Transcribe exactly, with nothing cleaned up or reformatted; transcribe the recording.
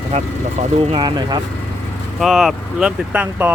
นะครับเราขอดูงานหน่อยครับ ก็เริ่มติดตั้งตอน